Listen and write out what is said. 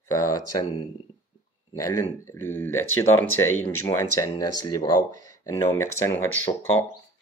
فتن نعلن الاعتذار نتاعي لمجموعة نتاع الناس اللي بغاو انهم يقتنوا هاد الشقة.